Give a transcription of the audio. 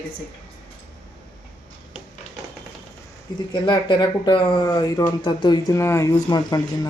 ಇದಕ್ಕೆಲ್ಲ ಟೆರಕುಟ ಇರುವಂಥದ್ದು ಇದನ್ನು ಯೂಸ್ ಮಾಡ್ಕೊಂಡಿದ್ದೀನಿ.